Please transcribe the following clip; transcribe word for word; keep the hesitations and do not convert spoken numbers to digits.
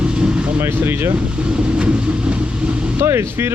Pan majster idzie. To jest firma.